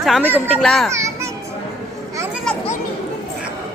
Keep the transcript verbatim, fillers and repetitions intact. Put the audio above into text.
சாமி கும்பிட்டீங்களா?